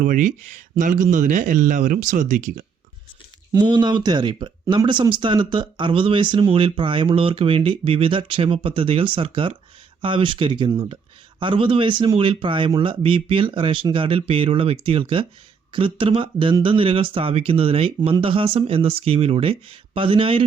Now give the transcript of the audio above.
വഴി നൽകുന്നതിന് എല്ലാവരും ശ്രദ്ധിക്കുക. മൂന്നാമത്തെ അറിയിപ്പ്, നമ്മുടെ സംസ്ഥാനത്ത് 60 വയസ്സിന് മുകളിൽ പ്രായമുള്ളവർക്ക് വേണ്ടി വിവിധ ക്ഷേമ പദ്ധതികൾ സർക്കാർ ആവിഷ്കരിക്കുന്നുണ്ട്. 60 വയസ്സിന് മുകളിൽ പ്രായമുള്ള BPL ration കാർഡിൽ പേരുള്ള വ്യക്തികൾക്ക് കൃത്രിമ ദന്തനിരകൾ സ്ഥാപിക്കുന്നതിനായി മന്ദഹാസം എന്ന സ്കീമിലൂടെ 10,000.